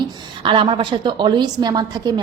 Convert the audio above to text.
আর আমার বাসায় তো অলওয়েজ মেহমান থাকে।